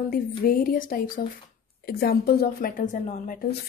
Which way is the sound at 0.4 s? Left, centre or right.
Left.